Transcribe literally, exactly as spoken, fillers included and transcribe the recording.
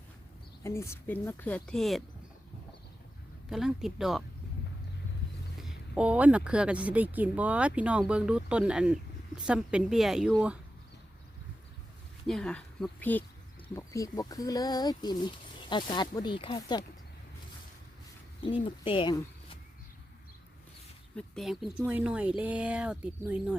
อันนี้เป็นมะเขือเทศ กำลังติดดอก โอ้ยมะเขือก็จะได้กินบ่พี่น้องเบิ่งดูต้นอันซ้ำเป็นเบี้ยอยู่ เนี่ยค่ะมะพริกบักพริกบ่คือเลยปีนี้ อากาศบ่ดีค่ะจัด อันนี้มะแตง มะแตงเป็นหน่วยหน่อยๆแล้ว ติดหน่วยหน่อย